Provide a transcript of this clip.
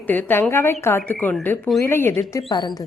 தங்காவை காத்து கொண்டு புயலை எதிர்த்து பறந்தது.